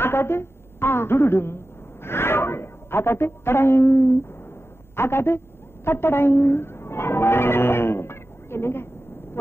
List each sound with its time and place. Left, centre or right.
0.0 s a woman's voice: left
5.9 s music: left